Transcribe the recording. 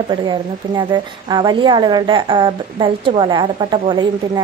പ്പെടുകയായിരുന്നു. പിന്നെ അത് വലിയ ആളുകളുടെ ബെൽറ്റ് പോലെ, അരപ്പട്ട പോലെയും പിന്നെ.